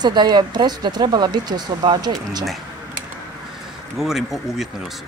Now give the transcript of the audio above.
Da je presuda trebala biti oslobađajuća? Ne. Govorim o uvjetnoj osudi.